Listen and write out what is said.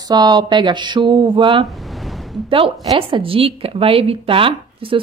Sol, pega chuva. Então, essa dica vai evitar que seus